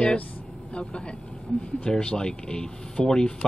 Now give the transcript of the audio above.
Oh, go ahead. There's like a 45.